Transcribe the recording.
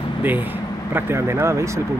De prácticamente nada, ¿veis? El